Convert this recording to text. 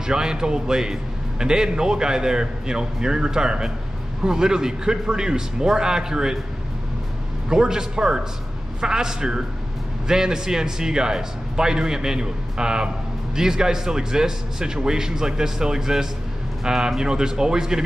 Giant old lathe, and they had an old guy there, you know, nearing retirement, who literally could produce more accurate, gorgeous parts faster than the CNC guys by doing it manually. These guys still exist. Situations like this still exist. You know, there's always going to